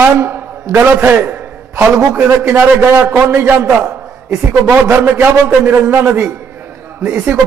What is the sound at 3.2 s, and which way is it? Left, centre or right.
Speech, right.